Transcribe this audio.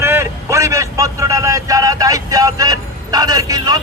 পরিবেশ মন্ত্রণালয়ের যারা দায়িত্বে আছেন তাদের কি?